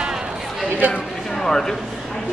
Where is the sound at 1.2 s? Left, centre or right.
Centre.